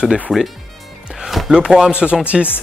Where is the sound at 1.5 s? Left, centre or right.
Right.